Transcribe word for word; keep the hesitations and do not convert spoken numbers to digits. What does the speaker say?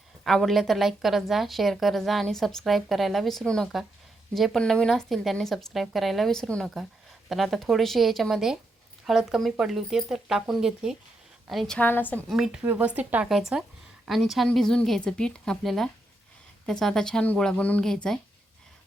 आवडले तर लाईक करत जा, शेअर करत जा आणि सबस्क्राईब करायला विसरू नका. जे पण नवीन असतील त्यांनी सबस्क्राईब करायला विसरू नका. तर आता थोडीशी याच्यामध्ये हळद कमी पडली होती तर टाकून घेतली आणि छान असं मीठ व्यवस्थित टाकायचं आणि छान भिजून घ्यायचं पीठ आपल्याला. त्याचा आता छान गोळा बनवून घ्यायचा आहे.